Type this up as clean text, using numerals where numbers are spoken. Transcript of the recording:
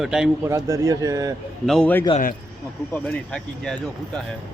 Time ઉપર આધાર રહે છે, 9 વાગ્યા છે. કૃપાબેન થાકી ગયા, જો હુતા છે.